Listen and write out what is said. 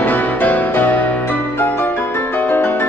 (no speech)